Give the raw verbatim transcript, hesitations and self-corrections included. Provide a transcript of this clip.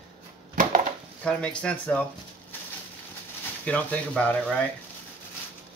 Kind of makes sense though, if you don't think about it, right?